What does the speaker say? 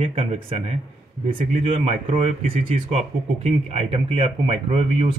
Convection है। Basically जो है माइक्रोवेव, किसी चीज़ को आपको कुकिंग आइटम के लिए आपको माइक्रोवेव यूज़।